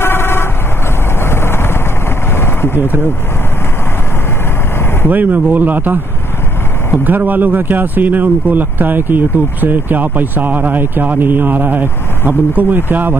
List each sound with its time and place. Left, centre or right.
0.0 s vehicle: left
5.1 s speech: right
7.1 s speech: right